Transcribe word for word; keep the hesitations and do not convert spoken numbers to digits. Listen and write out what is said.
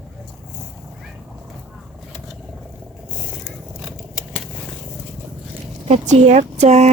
กระเจี๊ยบจ้า